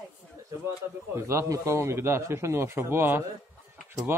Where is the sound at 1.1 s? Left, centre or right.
Right.